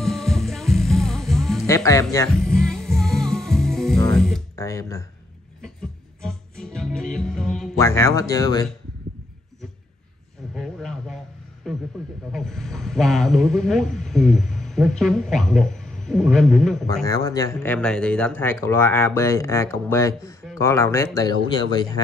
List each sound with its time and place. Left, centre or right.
0.0 s music: centre
1.8 s speech: centre
2.1 s music: centre
6.2 s music: centre
10.5 s a sound: centre
12.3 s speech: centre
17.0 s speech: centre